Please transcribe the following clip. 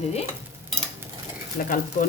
ఇది ఇట్లా కలుపుకొని.